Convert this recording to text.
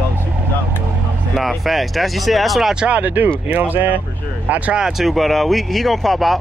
All the supers out, bro. You know what I'm saying? Nah, facts. That's, you see, that's what I tried to do. You know what I'm saying? For sure, yeah. I tried to, but he going to pop out.